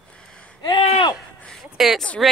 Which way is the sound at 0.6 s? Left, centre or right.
Left.